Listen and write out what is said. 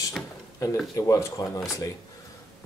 And it worked quite nicely.